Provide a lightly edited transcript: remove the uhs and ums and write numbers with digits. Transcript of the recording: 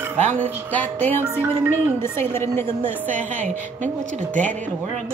Finally, goddamn, see what it mean to say let a nigga nut say, hey, nigga, what you the daddy of the world?